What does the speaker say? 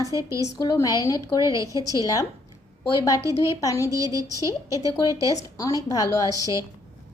মাছের পিসগুলো ম্যারিনেট করে রেখেছিলাম, ওই বাটি ধুয়ে পানি দিয়ে দিচ্ছি, এতে করে টেস্ট অনেক ভালো আসে।